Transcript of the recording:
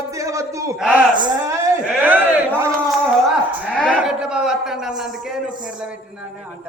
వద్దే వద్దు. గట్ల బాబు వస్తాడు అన్నందుకే నువ్వు పేర్ల పెట్టినా అంట.